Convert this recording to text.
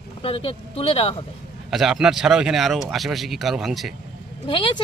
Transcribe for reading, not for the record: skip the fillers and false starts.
আপনাদেরকে তুলে দেওয়া হবে। আচ্ছা, আপনার ছাড়াও এখানে আরও আশেপাশে কি কারো ভাঙছে? ভেঙেছে।